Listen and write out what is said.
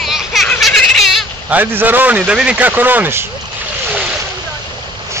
Ajde zaroni, da vidim kako roniš.